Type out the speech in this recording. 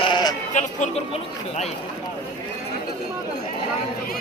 त्याला फोन करून बोलू.